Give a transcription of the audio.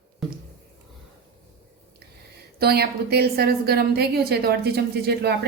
તો અહીંયા આપણું તેલ સરસ ગરમ થઈ ગયું છે, તો અડધી ચમચી જેટલું આપણે